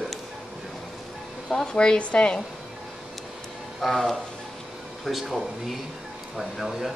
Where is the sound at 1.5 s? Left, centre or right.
Centre.